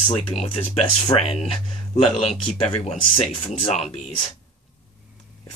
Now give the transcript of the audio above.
Sleeping with his best friend, let alone keep everyone safe from zombies. If